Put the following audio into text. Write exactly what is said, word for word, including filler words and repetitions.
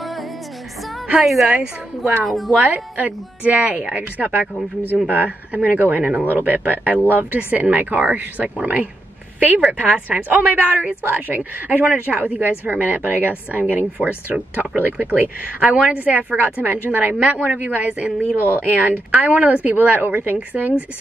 Hi, you guys. Wow, what a day. I just got back home from Zumba. I'm gonna go in in a little bit, but I love to sit in my car. It's just like one of my favorite pastimes. Oh, my battery is flashing. I just wanted to chat with you guys for a minute, but I guess I'm getting forced to talk really quickly. I wanted to say I forgot to mention that I met one of you guys in Lidl, and I'm one of those people that overthinks things.